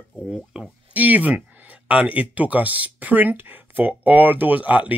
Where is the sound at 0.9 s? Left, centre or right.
Right.